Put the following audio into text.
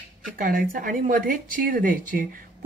हे काढायचं आणि मध्ये चीर द्यायची.